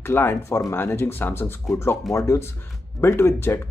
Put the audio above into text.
client for managing Samsung's Good Lock modules built with Jet.